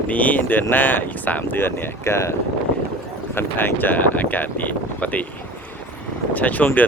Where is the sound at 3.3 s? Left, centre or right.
Left.